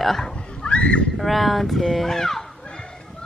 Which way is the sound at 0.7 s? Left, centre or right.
Left.